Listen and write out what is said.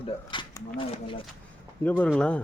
இங்கே பாருங்களேன்.